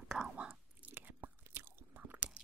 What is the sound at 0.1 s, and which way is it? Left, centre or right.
Chewing, centre.